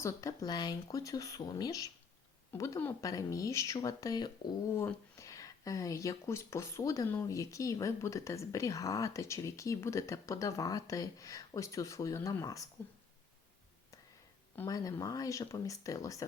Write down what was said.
Тепленьку цю суміш будемо переміщувати у якусь посудину, в якій ви будете зберігати чи в якій будете подавати ось цю свою намазку. У мене майже помістилося.